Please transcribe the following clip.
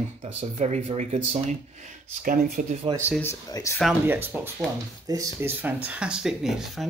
That's a very, very good sign. Scanning for devices. It's found the Xbox One. This is fantastic news.